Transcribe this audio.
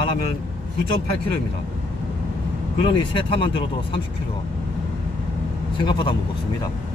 말하면 9.8kg입니다. 그러니 세 타만 들어도 30kg. 생각보다 무겁습니다.